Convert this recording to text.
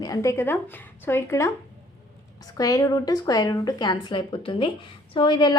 అంతే కదా. సో ఇక్కడ square root square root cancel అయిపోతుంది. సో ఇది ఎలా?